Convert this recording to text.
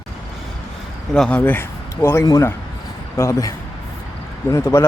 Grabe. Walking muna. Grabe. Ganito pala.